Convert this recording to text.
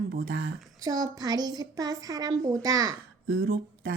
보다 저 바리새파 사람보다 의롭다.